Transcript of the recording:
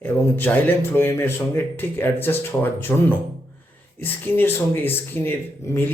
এবং জাইলেম ফ্লোয়েমের সঙ্গে ঠিক অ্যাডজাস্ট হওয়ার জন্য স্কিনের সঙ্গে স্কিনের মিলিয়ে।